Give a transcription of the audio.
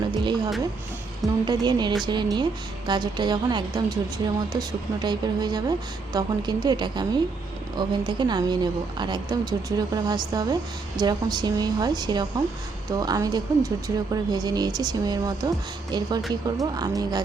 দিলেই হবে। নুনটা দিয়ে নেড়ে চেড়ে নিয়ে গাজরটা যখন একদম ঝুরঝুরে মতো শুকনো টাইপের হয়ে যাবে তখন কিন্তু এটাকে আমি ওভেন থেকে নামিয়ে নেব। আর একদম ঝুরঝুরে করে ভাজতে হবে, যেরকম সিমুই হয় সেরকম। তো আমি দেখুন ঝুরঝুরে করে ভেজে নিয়েছি সিমুইয়ের মতো। এরপর কি করব, আমি।